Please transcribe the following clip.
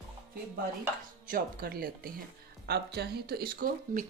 फिर बारीक चॉप कर लेते हैं। आप चाहें तो इसको मिक्स।